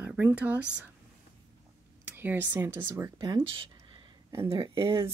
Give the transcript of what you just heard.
Ring toss. Here's Santa's workbench, and there is